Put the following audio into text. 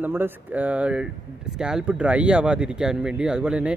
നമ്മുടെ scalp dry ആവാതിരിക്കാൻ വേണ്ടി, അതുപോലെ തന്നെ.